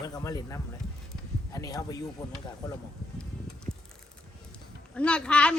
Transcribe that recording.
พิ่นก็มาเล่นน้ำเลย อันนี้เขาไปอยู่พุ่นมันก็คนละหม่อง มันน่าค้า